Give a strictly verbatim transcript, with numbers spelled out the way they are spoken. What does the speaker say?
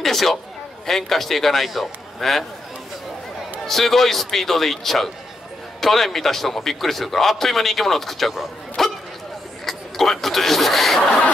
ですよ。変化していかないとね。すごいスピードでいっちゃう。去年見た人もびっくりするから、あっという間に生き物を作っちゃうから。ごめん、ぶっ飛び。